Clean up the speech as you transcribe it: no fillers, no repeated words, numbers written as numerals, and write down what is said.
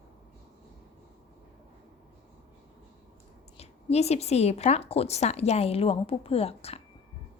24 พระขุดสะใหญ่หลวงปู่เผือกค่ะ